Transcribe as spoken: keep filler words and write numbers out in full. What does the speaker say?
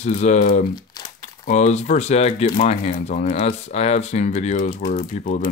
This is, um, well, it's the first day I could get my hands on it. I, I have seen videos where people have been